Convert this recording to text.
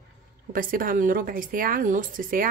وبسيبها من ربع ساعة لنص ساعة.